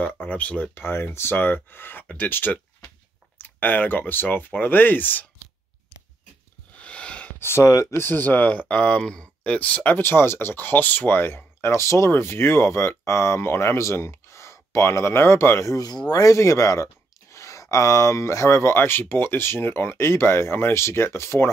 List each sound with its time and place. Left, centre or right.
0.0 s speech: centre
0.8 s speech: left
6.8 s a sound: centre
7.3 s speech: left